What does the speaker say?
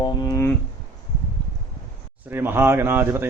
Shri Mahaganadhipati.